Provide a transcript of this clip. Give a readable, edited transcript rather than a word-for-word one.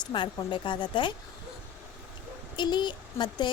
ಮಾಡ್ಕೊಳ್ಬೇಕಾಗತ್ತೆ. ಇಲ್ಲಿ ಮತ್ತೆ.